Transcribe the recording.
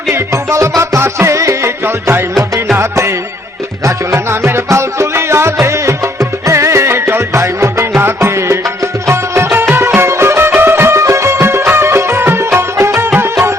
পুবাল বাতাসে চল যাই মদিনাতে, রাসূল নামের পাল তুলিয়া দে, চল যাই মদিনাতে।